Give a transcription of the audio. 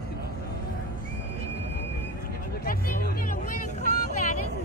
That thing's gonna win a combat, isn't